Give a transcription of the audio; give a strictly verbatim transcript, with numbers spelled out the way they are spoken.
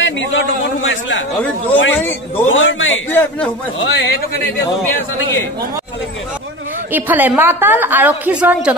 নিজৰ দমত সোমাইছিলা? আমি দৌৰ মাৰি দৌৰ মাৰি জঁপিয়াই পিনে সোমাইছো। হয়, সেইটো কাৰণে এতিয়া জঁপিয়াই আছা নেকি? ইফালে মাতাল আৰক্ষীজন।